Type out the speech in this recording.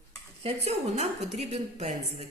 Для цього нам потрібен пензлик.